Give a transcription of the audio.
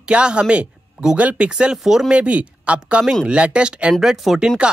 क्या हमें Google pixel 4 में भी अपकमिंग लेटेस्ट एंड्रॉइड 14 का